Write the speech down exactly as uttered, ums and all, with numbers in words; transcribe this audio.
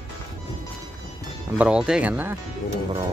Bir olti ekanda. Bir.